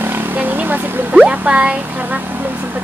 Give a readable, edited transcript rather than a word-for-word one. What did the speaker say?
Yang ini masih belum tercapai karena aku belum sempat.